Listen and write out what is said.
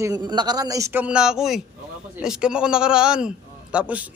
Nakaraan, na-scam na ako eh. Oo nga, boss eh. Na-scam ako nakaraan. Tapos,